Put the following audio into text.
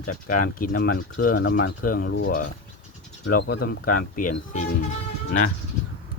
จากการกินน้ำมันเครื่องน้ำมันเครื่องรั่ว เราก็ต้องการเปลี่ยนซีลนะ